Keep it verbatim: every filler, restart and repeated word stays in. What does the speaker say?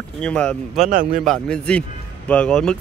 Nhưng mà vẫn là nguyên bản nguyên zin và có mức.